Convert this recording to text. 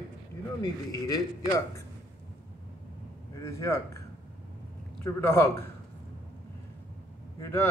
You don't need to eat it. Yuck. It is yuck. Tripper dog. You're done.